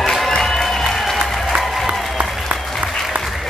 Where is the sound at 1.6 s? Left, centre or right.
Centre.